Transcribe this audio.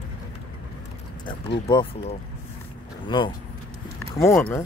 That Blue Buffalo. I don't know. Come on, man.